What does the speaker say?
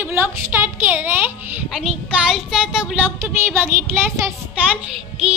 Blog start केला आहे आणि कालचा तर ब्लॉग तुम्ही बघितलाच असताल की.